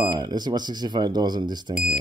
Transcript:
All right, let's see what 65 does on this thing here.